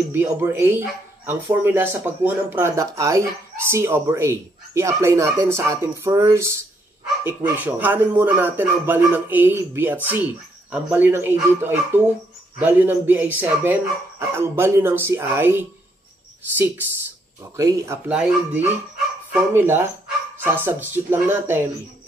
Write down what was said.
B over A. Ang formula sa pagkuha ng product ay C over A. I-apply natin sa ating first equation. Hanin muna natin ang value ng A, B at C. Ang value ng A dito ay 2, value ng B ay 7, at ang value ng C ay 6. Okay, applying the formula, sa substitute lang natin.